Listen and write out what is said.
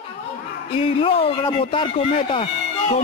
Y logra botar Cometa.